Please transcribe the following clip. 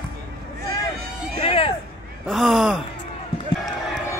Yes.